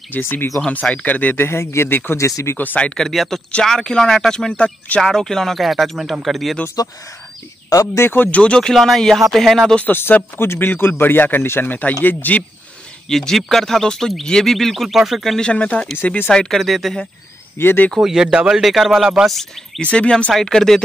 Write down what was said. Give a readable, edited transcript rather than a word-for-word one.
JCB को हम side कर देते हैं। ये देखो जेसीबी को साइड कर दिया। तो 4 खिलौना अटैचमेंट था, चारों खिलौनों का अटैचमेंट हम कर दिए दोस्तों। अब देखो जो जो खिलौना यहाँ पे है ना दोस्तों, सब कुछ बिल्कुल बढ़िया कंडीशन में था। ये जीप कर था दोस्तों, ये भी बिल्कुल परफेक्ट कंडीशन में था, इसे भी साइड कर देते हैं। ये देखो ये डबल डेकर वाला बस, इसे भी हम साइड कर देते।